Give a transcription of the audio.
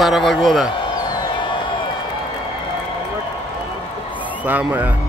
Старого года. Самая.